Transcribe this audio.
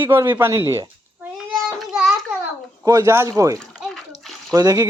কি করবি পানি নিয়ে? আমি গা চালাবো। কই জাহাজ কই? এই তো। কই দেখি।